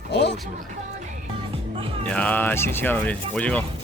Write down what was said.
먹어보겠습니다. 야, 싱싱한 우리 오징어.